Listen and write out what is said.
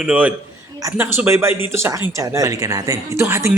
Nanonood at nakasubaybay dito sa aking channel. Balikan natin itong ating